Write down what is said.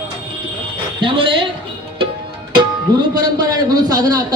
त्यामुळे गुरु परंपरा आणि गुरु साधना.